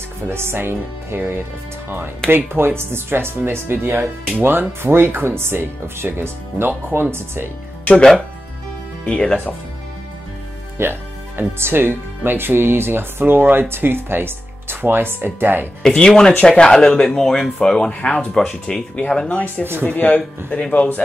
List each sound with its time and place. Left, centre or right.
0.3 s speech: right
9.0 s speech: left
10.8 s speech: right
15.8 s speech: left
19.2 s speech: left
19.6 s speech: right
19.9 s speech: left